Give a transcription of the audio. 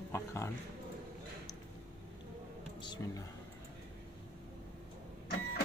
Makan. Bismillah.